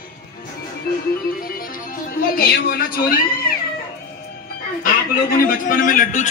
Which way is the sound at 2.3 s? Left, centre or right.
Left.